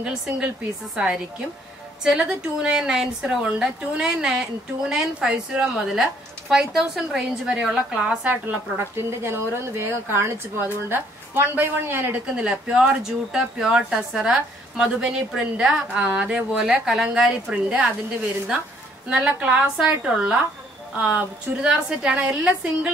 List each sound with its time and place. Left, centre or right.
0.0 s a woman's voice: centre
8.7 s a woman's voice: right
12.4 s a woman's voice: centre
19.0 s a woman's voice: centre